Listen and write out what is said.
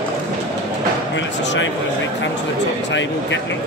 Well, it's a shame that we come to the top table, get knocked.